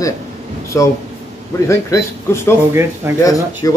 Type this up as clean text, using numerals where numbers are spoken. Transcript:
It? So, what do you think, Chris? Good stuff. All good, thanks very much. You're